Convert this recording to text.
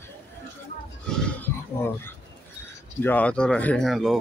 और जा तो रहे हैं लोग।